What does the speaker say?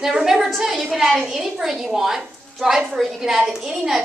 Now remember too, you can add in any fruit you want, dried fruit, you can add in any nut.